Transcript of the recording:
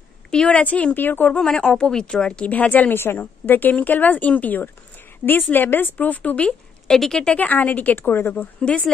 Pure আছে, impure করবো মানে অপবিত্র আর কি, ভেজাল মেশানো। The chemical was impure. This labels prove to be, এডিকেটটাকে unadequate করে দেবো। দিস.